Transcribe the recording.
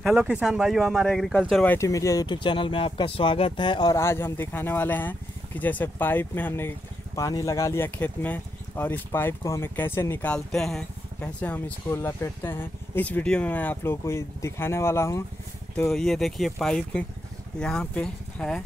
Hello किसान भाइयों, हमारे agriculture YT media YouTube channel में आपका स्वागत है। और आज हम दिखाने वाले हैं कि जैसे पाइप में हमने पानी लगा लिया खेत में, और इस पाइप को हमें कैसे निकालते हैं, कैसे हम इसको लपेटते हैं, इस वीडियो में मैं आप लोगों को दिखाने वाला हूं। तो ये देखिए पाइप यहाँ पे है।